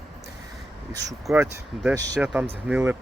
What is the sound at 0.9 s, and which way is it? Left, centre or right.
Speech, centre.